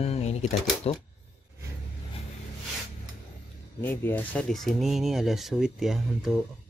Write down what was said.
Ini kita tutup. Ini biasa di sini ini ada switch ya untuk